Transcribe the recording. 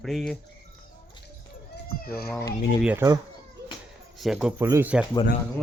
પડી ગઈ. જો મારા મમ્મીને બેઠો શેકો ફૂલું શાક બનાવવાનું.